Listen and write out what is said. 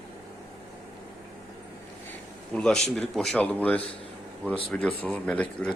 Buralar şimdilik boşaldı. Burası biliyorsunuz melek üretim.